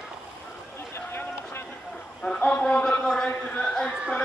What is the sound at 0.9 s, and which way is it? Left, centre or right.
Run, left.